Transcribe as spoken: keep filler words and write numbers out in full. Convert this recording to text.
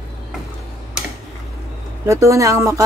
Luto na ang maka